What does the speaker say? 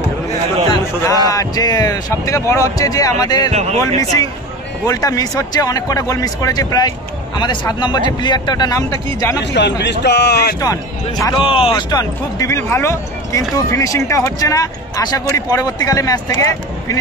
আর যে সব থেকে বড় হচ্ছে যে আমাদের গোল মিসিং, গোলটা মিস হচ্ছে, অনেক কটা গোল মিস করেছে প্রায়। আমাদের 7 নম্বর যে প্লেয়ারটা, ওটার নামটা কি জানো কি? ব্রিস্টন খুব ডিবিল ভালো, কিন্তু ফিনিশিংটা হচ্ছে না। আশা করি পরবর্তীকালে ম্যাচ থেকে।